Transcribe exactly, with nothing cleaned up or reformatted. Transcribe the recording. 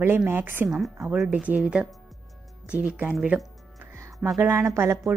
അവളെ മാക്സിമം അവളുടെ ജീവിതം ജീവിക്കാൻ വിടും. മകളാണ് പലപ്പോഴും.